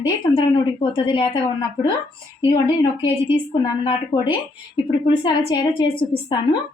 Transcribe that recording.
తొందరగా ఉడికిపోతుంది లేతగా ఉన్నప్పుడు. ఇదిగోండి, నేను 1 కేజీ తీసుకున్నాను నాటుకోడి. ఇప్పుడు పులుసు ఎలా చేయాలో చేసి చూపిస్తాను.